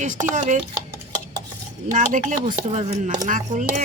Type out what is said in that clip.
Tasty হবে, না দেখলে বুঝতে পারবেন না, না করলে।